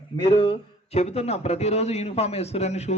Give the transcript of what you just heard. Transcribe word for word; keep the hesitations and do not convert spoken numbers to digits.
మీరు చెబుతున్నాం ప్రతిరోజు యూనిఫామ్ వేసుకురండి, షూ.